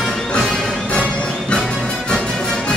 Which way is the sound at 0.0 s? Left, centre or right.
Centre.